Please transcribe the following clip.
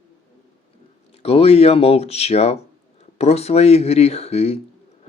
Коли я мовчав про свої гріхи.